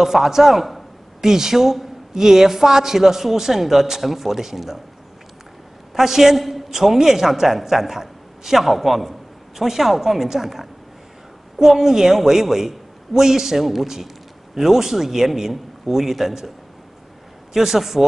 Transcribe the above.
法藏比丘也发起了殊胜的成佛的行动。他先从面相赞叹，相好光明，从相好光明赞叹，光严巍巍，威神无极，如是严明，无与等者。就是佛。